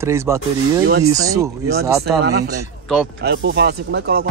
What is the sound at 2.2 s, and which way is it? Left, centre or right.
Speech, right.